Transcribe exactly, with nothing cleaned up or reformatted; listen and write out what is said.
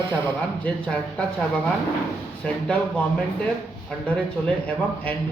চা বাগান, যে চারটা চা বাগান সেন্ট্রাল গভর্নমেন্টের আন্ডারে চলে এবং।